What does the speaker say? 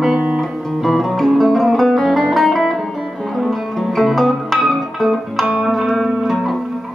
(no speech)